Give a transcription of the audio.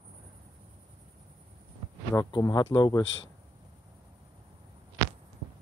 Welkom hardlopers.